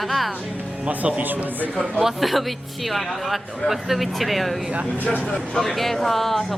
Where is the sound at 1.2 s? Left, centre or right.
Right.